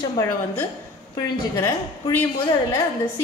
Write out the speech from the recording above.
பழம் வந்து பிழிஞ்சுக்கிறேன். புழியும் போது அதில் அந்த